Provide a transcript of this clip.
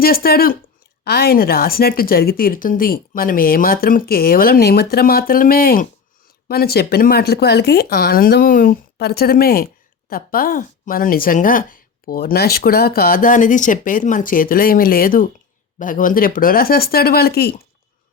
చేస్తాడు. ఆయన రాసినట్టు జరిగి తీరుతుంది. మనం ఏమాత్రం కేవలం నిమిత్త మాత్రమే. మనం చెప్పిన మాటలకు వాళ్ళకి ఆనందం పరచడమే తప్ప మనం నిజంగా పూర్ణాష్ కూడా కాదా అనేది చెప్పేది మన చేతిలో ఏమీ లేదు. భగవంతుడు ఎప్పుడో రాసేస్తాడు వాళ్ళకి.